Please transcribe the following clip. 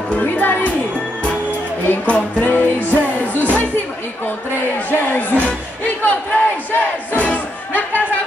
E daí? Encontrei Jesus, lá em cima. Encontrei Jesus, encontrei Jesus na casa.